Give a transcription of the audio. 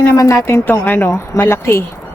Naman natin tong ano, malaki.